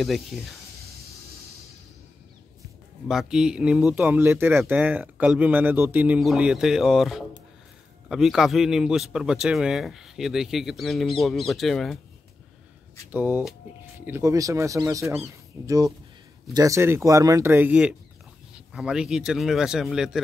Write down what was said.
ये देखिए, बाकी नींबू तो हम लेते रहते हैं। कल भी मैंने 2-3 नींबू लिए थे और अभी काफ़ी नींबू इस पर बचे हुए हैं। ये देखिए कितने नींबू अभी बचे हुए हैं। तो इनको भी समय समय से हम जो जैसे रिक्वायरमेंट रहेगी हमारी किचन में वैसे हम लेते।